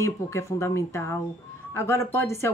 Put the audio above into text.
Tempo, que é fundamental. Agora pode ser.